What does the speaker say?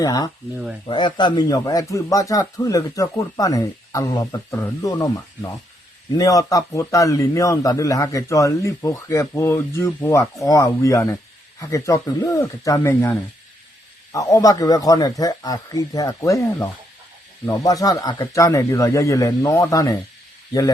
ဧါ, ပအဲၣ်တၢ်မံညီၤ ပအဲၣ်ထွံၣ် ဘၣ်ဆၣ်ထွံၣ်လၢကစၢၢ်ခိၣ်တဖၣ်န့ၣ် အလီၤပတြၢၤဒိၣ်နီၢ်မးနီၤ, န့ၢ်အီၣ်တၢ်ဖိတၢ်လံၤ န့ၢ်အီၣ်မတၤဒ်လဲၣ် ဟဲက့ၤကၠီလံၣ်ဖိဃဲဖိယုၢ်ဖိအခီအဝံၤဧါန့ၣ် ဟဲက့ၤကၠီတုၤလၢကစၢ်မဲာ်ညါန့ၣ် အအီၣ်ဘၣ်က့ၤဝဲခီန့ၣ် ထဲအဃံထဲအကွဲလီၤ. ဘၣ်ဆၣ်အကစၢ်န့ၣ် ဒ်သိးယဲယလဲၤနီၣ်တၢ်န့ၣ် ယလဲ